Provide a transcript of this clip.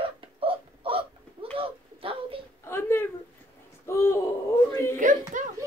Up, up, up, down. I never story.